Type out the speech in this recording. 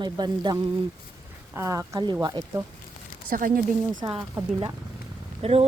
May bandang kaliwa ito. Sa kanya din yung sa kabila. Pero